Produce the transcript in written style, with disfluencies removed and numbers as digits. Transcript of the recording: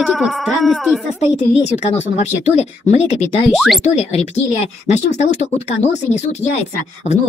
Таких вот странностей состоит весь утконос. Он вообще то ли млекопитающее, то ли рептилия. Начнем с того, что утконосы несут яйца. В